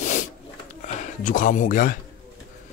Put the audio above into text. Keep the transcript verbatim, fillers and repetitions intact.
जुकाम हो गया है।